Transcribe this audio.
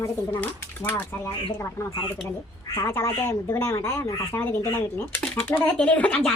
అయితే తింటున్నాము. ఇలా ఒకసారి ఇద్దరు పట్టుకున్నాం. ఒకసారి అయితే చూడండి, చాలా చాలా అయితే ముద్దుగున్నాయన్నమాట. మేము ఫస్ట్ టైం అయితే తింటున్నాం వీటిని. ఎట్లుంటుందో తెలియదు కానీ.